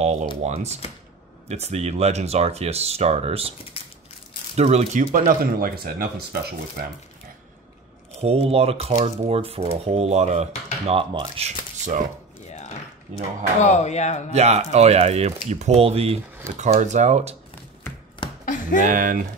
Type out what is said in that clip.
Holo ones. It's the Legends Arceus starters. They're really cute, but nothing, like I said, nothing special with them. Whole lot of cardboard for a whole lot of not much. So, you know how. Oh, yeah. Yeah. Oh, yeah. You pull the cards out, and then